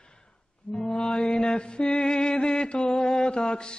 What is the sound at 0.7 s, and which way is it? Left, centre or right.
Mantra, left.